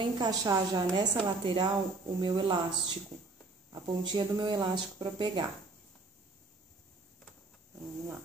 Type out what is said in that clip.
Vou encaixar já nessa lateral o meu elástico, a pontinha do meu elástico pra pegar. Então, vamos lá.